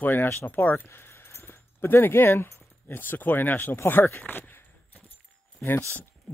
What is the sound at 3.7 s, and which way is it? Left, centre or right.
Speech, left.